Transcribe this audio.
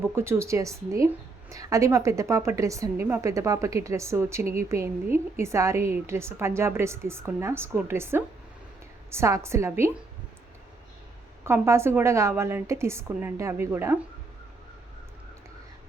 Book చూస్ చేస్తుంది. అది మా పెద్ద పాప డ్రెస్ అండి. మా పెద్ద పాపకి డ్రెస్సు చినిగిపోయింది. ఈసారి డ్రెస్ పంజాబ్ డ్రెస్ తీసుకున్నా, స్కూల్ డ్రెస్సు, సాక్సులు అవి, కంపాస్ కూడా కావాలంటే తీసుకున్నాండి అవి కూడా.